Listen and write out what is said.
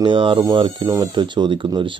6 മാർക്കിനോ മറ്റോ ചോദിക്കുന്ന ഒരു.